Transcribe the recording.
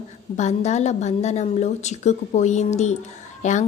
బంధాల బంధనంలో చిక్కుకుపోయింది.